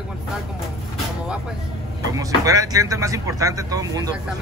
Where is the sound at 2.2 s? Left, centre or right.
Centre.